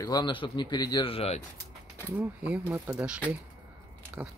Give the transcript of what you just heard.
Главное, чтобы не передержать. Ну и мы подошли ко